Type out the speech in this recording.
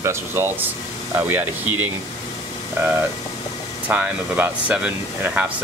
Best results. We had a heating time of about 7.5